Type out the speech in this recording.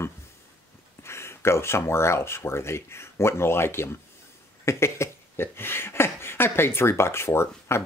Go somewhere else where they wouldn't like him. I paid $3 for it. I